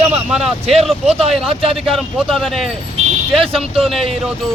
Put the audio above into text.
మన చీరలు పోతాయి, రాజ్యాధికారం పోతాదనే ఉద్దేశంతోనే ఈరోజు.